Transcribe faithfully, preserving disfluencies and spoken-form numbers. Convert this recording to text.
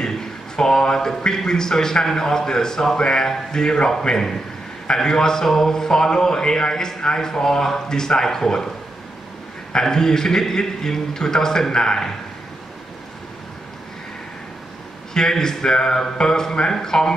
For the quick win solution of the software development. And we also follow A I S I for design code. And we finished it in two thousand nine. Here is the performance.